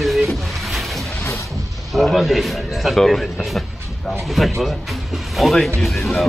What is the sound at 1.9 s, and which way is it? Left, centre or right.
A man's voice, centre.